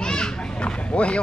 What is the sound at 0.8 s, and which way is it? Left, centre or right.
Speech, left.